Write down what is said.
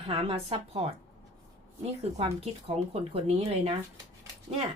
หามา support นี่คือความคิดของคนคนนี้เลยนะ เนี่ย